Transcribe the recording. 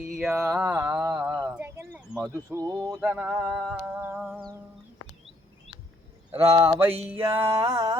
మధుసూదనా రావయ్యా.